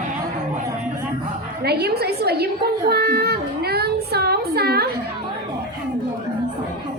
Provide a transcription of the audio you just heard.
และยิ้มสวยๆ ยิ้มกว้างๆหนึ่งสองสาม